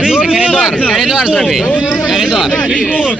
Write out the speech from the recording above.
Коридор, коридор зробіть. Коридор.